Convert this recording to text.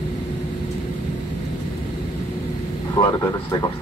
Flight attendants, take off.